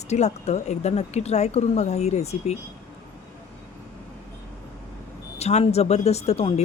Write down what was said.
लागतं. एकदा नक्की ट्राय करून बघा ही रेसिपी. छान जबरदस्त तोंडी.